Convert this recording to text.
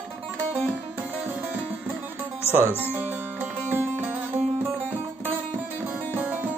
Saz.